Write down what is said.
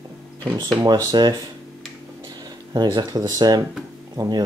Put them somewhere safe, and exactly the same on the other.